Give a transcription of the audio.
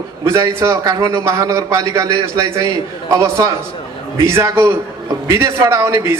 बुझाइ छ। काठमाडौँ महानगरपालिकाले यसलाई चाहिँ अब भिजाको विदेशबाट आउने भिजा।